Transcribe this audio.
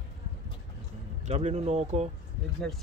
Raple nou non ankò. Ednel.